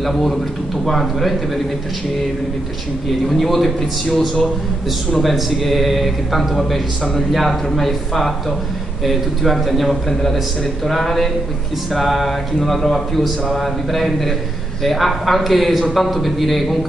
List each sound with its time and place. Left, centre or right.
0.0 s a man's voice: centre
3.1 s a man's voice: centre